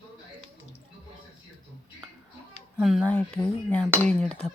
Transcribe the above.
നന്നായിട്ട് ഞാൻ പിഴിഞ്ഞെടുത്ത.